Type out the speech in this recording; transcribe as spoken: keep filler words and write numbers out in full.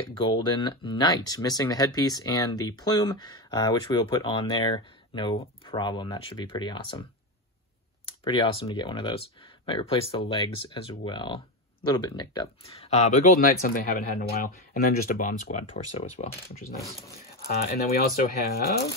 Golden Knight, missing the headpiece and the plume, uh, which we will put on there. No problem. That should be pretty awesome. Pretty awesome to get one of those. Might replace the legs as well. A little bit nicked up. Uh, but the Golden Knight's something I haven't had in a while. And then just a Bomb Squad torso as well, which is nice. Uh, and then we also have